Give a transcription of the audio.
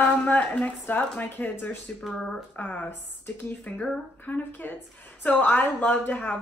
Next up, my kids are super sticky finger kind of kids. So I love to have